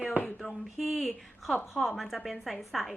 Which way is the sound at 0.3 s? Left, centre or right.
Centre.